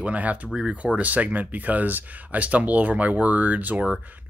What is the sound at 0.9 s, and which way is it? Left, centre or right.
Speech, right.